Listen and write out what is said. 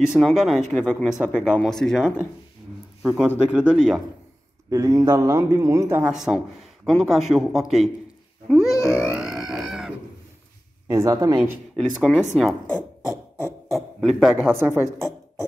Isso não garante que ele vai começar a pegar almoço e janta por conta daquilo dali, ó. Ele ainda lambe muita ração. Quando o cachorro, ok. Exatamente. Eles comem assim, ó. Ele pega a ração e faz.